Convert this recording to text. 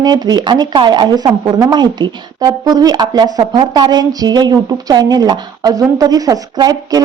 अभिनेत्री आणि काय आहे संपूर्ण माहिती. तत्पूर्वी आपल्या सफर ताऱ्यांची या यूट्यूब चॅनेलला अजून तरी सबस्क्राईब केलं.